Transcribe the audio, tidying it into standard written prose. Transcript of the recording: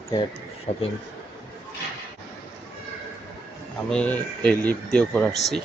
Shopping. আমি এই lift দিয়ে উপর আসছি।